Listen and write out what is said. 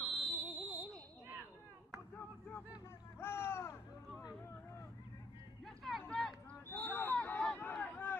Yes, sir.